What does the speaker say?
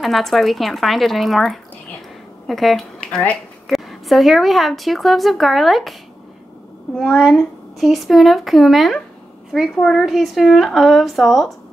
And that's why we can't find it anymore. Dang it. Okay. All right. So here we have 2 cloves of garlic, 1 teaspoon of cumin, 3/4 teaspoon of salt.